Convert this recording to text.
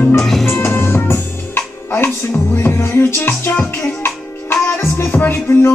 Are you single with it or you just joking? I had a split for deep.